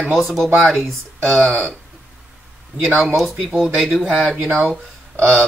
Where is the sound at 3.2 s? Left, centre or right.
Centre.